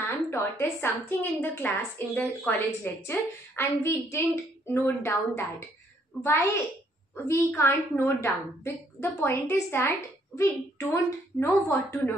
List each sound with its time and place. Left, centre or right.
0.0 s a woman's voice: left